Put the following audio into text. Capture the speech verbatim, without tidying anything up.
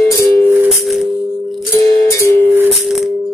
(no speech)